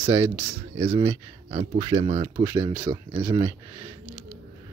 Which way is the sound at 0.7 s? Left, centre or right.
Right.